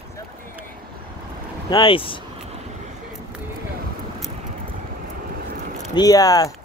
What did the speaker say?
Nice. The